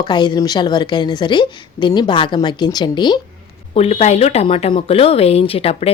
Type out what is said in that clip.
ఒక 5 నిమిషాల వరకు అయినా సరే దీన్ని బాగా మగ్గించండి. ఉల్లిపాయలు టమాటా ముక్కలు వేయించేటప్పుడే